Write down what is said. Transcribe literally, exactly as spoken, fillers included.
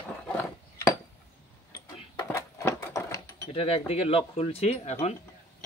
এটার একদিকে লক খুলছি এখন।